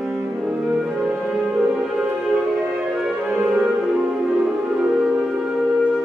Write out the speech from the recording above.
(no speech)